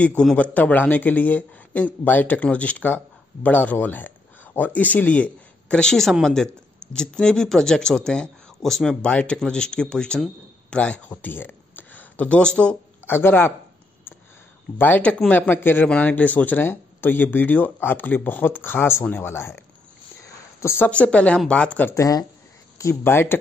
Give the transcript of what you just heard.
की गुणवत्ता बढ़ाने के लिए इन बायोटेक्नोलॉजिस्ट का बड़ा रोल है और इसीलिए कृषि संबंधित जितने भी प्रोजेक्ट्स होते हैं उसमें बायोटेक्नोलॉजिस्ट की पोजीशन प्राय होती है। तो दोस्तों, अगर आप बायोटेक में अपना करियर बनाने के लिए सोच रहे हैं तो ये वीडियो आपके लिए बहुत खास होने वाला है। तो सबसे पहले हम बात करते हैं कि बायोटेक।